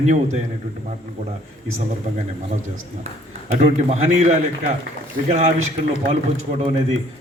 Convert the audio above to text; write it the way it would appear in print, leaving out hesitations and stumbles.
అవుతాయి అనేటువంటి మాటను కూడా ఈ సందర్భంగా నేను మనవి చేస్తున్నాను. అటువంటి మహనీయురాల యొక్క విగ్రహావిష్కరణలో పాలు పంచుకోవడం అనేది.